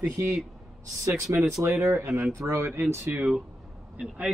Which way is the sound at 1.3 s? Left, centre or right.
Right.